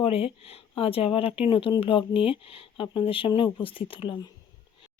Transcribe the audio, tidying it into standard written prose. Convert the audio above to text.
পরে আজ আবার একটি নতুন ব্লগ নিয়ে আপনাদের সামনে উপস্থিত হলাম।